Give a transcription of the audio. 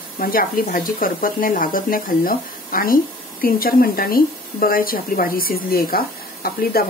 म्हणजे आपली भाजी करपत नाही, लागत नाही खालनं. आणि 3-4 मिनिटांनी बघायची आपली भाजी शिजली आहे का. आपली.